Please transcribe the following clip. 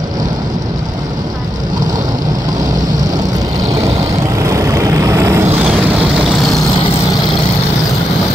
(no speech)